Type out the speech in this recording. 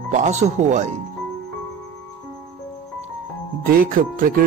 पास हो आई। देख प्रकृति।